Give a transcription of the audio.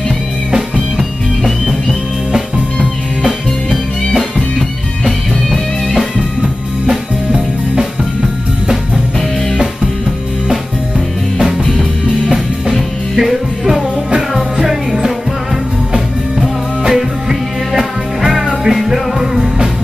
This small town changed so much. Didn't feel like I belong.